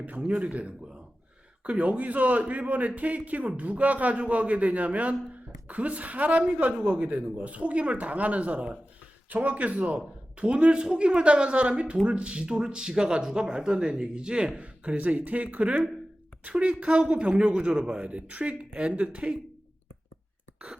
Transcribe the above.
병렬이 되는 거야. 그럼 여기서 1번에 taking을 누가 가져가게 되냐면 그 사람이 가져가게 되는 거야. 속임을 당하는 사람. 정확히 해서 돈을 속임을 당한 사람이 돈을 지 돈을 지가 가져가, 말도 안 되는 얘기지. 그래서 이 take를 trick하고 병렬 구조로 봐야 돼. trick and take.